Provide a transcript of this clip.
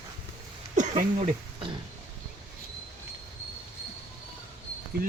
ತೆಂಗು ನೋಡಿ. ಇಲ್ಲಿ.